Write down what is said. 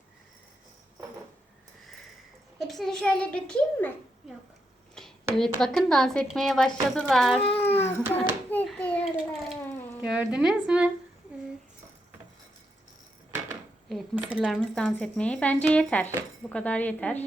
Hepsini şöyle dökeyim mi? Yok. Evet, bakın dans etmeye başladılar. Dans ediyorlar. Gördünüz mü? Evet. Evet, mısırlarımız dans etmeye bence yeter. Bu kadar yeter.